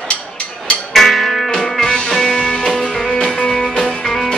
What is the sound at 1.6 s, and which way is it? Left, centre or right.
Music, centre.